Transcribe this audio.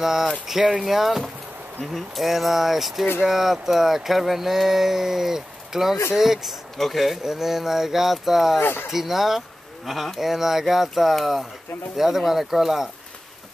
Carignan, and I still got Cabernet Clone 6. Okay. And then I got Tina, and I got the other one I call.